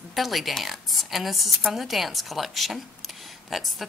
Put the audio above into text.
Bellydance, and this is from the dance collection. That's the